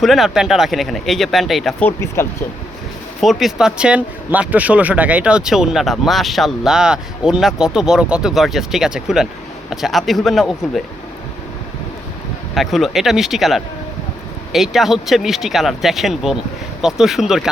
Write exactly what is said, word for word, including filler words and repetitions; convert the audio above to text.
খুলেন আর প্যান্টটা রাখেন এখানে। এই যে প্যান্টটা, এটা four piece collection, four piece পাচ্ছেন মাত্র ষোলোশো টাকা। এটা হচ্ছে ওন্নাটা, মাশাল্লাহ, ওন্না কত বড়, কত গর্জেস। ঠিক আছে, খুলেন। আচ্ছা, আপনি খুলবেন না ও খুলবে? হ্যাঁ খুলো। এটা মিষ্টি কালার, এইটা হচ্ছে মিষ্টি কালার। দেখেন বোন কত সুন্দর।